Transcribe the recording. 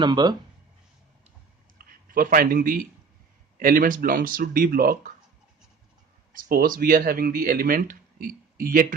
Number for finding the elements belongs to D block. Suppose we are having the element yttrium.